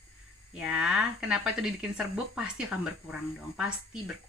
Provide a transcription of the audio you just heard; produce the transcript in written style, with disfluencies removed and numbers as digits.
Ya, kenapa itu dibikin serbuk? Pasti akan berkurang dong, pasti berkurang.